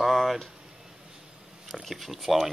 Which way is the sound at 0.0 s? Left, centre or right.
Centre.